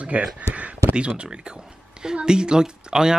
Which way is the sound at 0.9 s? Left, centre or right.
Right.